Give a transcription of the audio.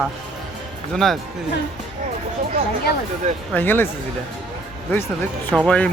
জোনায়েদ ভেঙে লাগছে যেটা ধরিস না, সবাই।